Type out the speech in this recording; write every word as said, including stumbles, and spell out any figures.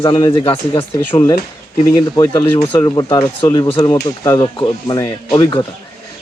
জানেন যে গাছের কাছ থেকে শুনলেন, তিনি কিন্তু পঁয়তাল্লিশ বছরের উপর তার চল্লিশ বছরের মতো তার দক্ষ মানে অভিজ্ঞতা।